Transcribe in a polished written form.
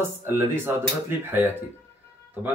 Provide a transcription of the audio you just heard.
الذي صادفت لي بحياتي. طبعا.